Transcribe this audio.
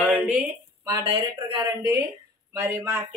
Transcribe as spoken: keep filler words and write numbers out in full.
అండి, మా డైరెక్టర్ గారండి, మరి మా.